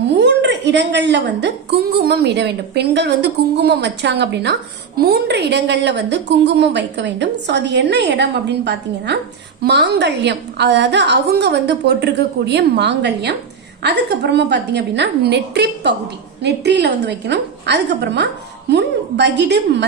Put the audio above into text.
3 இடங்கள்ல வந்து குங்குமம் இட வேண்டும். பெண்கள் வந்து குங்குமம் வச்சாங்க அப்படின்னா 3 இடங்கள்ல வந்து குங்குமம் வைக்க வேண்டும். ஸோ அது என்ன இடம் அப்படின்னு பாத்தீங்கன்னா மாங்கல்யம், அதாவது அவங்க வந்து போட்டிருக்கக்கூடிய மாங்கல்யம். அதுக்கப்புறமா பாத்தீங்க அப்படின்னா நெற்றி பகுதி, நெற்றியில வந்து வைக்கணும். அதுக்கப்புறமா முன் வகிடு.